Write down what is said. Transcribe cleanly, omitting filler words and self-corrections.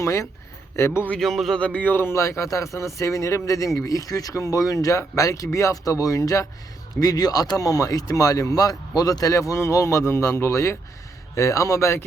Olmayın. Bu videomuza da bir yorum, like atarsanız sevinirim. Dediğim gibi 2-3 gün boyunca, belki bir hafta boyunca video atamama ihtimalim var. O da telefonun olmadığından dolayı. Ama belki